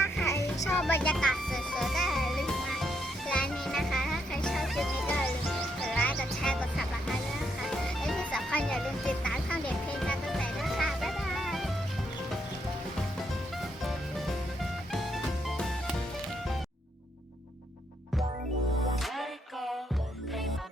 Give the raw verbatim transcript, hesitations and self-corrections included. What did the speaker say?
ถ้าใครชอบบรรยากาศสวยๆก็อย่าลืมมาร้านนี้นะคะ ถ้าใครชอบคลิปนี้ก็อย่าลืมกดไลค์กดแชร์กด subscribe ด้วยนะคะและที่สำคัญอย่าลืมติดตามช่องเด็กเพลงตามกระแสด้วยค่ะ บ๊ายบาย Let it go.